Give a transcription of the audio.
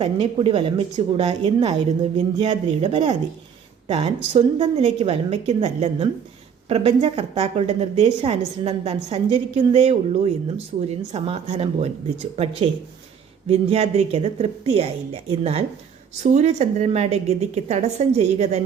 തന്നെ കൂടി വലം വെച്ചുകൂടാ എന്നായിരുന്നു വിന്ധ്യാദ്രിയുടെ പരാതി. താൻ സ്വന്തം നിലയ്ക്ക് വലം വയ്ക്കുന്നതല്ലെന്നും പ്രപഞ്ചകർത്താക്കളുടെ നിർദ്ദേശാനുസരണം താൻ സഞ്ചരിക്കുന്നതേ ഉള്ളൂ എന്നും സൂര്യൻ സമാധാനം ബോധിപ്പിച്ചു. പക്ഷേ വിന്ധ്യാദ്രിക്കത് തൃപ്തിയായില്ല. എന്നാൽ സൂര്യചന്ദ്രന്മാരുടെ ഗതിക്ക് തടസ്സം ചെയ്യുക.